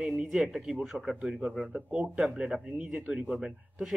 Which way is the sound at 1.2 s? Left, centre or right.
Centre.